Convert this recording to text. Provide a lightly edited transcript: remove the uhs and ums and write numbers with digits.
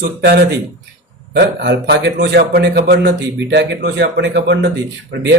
શોધતા નથી. આલ્ફા કેટલો છે આપણને ખબર નથી, બીટા કેટલો છે આપણને ખબર નથી, પણ બે.